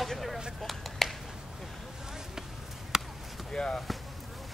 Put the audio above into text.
Yep, here we go, next ball. Yeah.